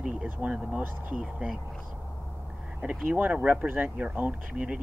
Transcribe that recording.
Is one of the most key things. And if you want to represent your own community,